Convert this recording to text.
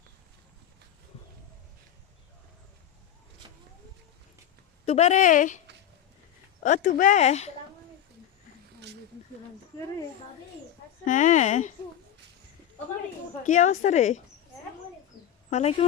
তুবা রে, ও তুবা, হ্যাঁ কি অবস্থা রে? ওয়ালাইকুম।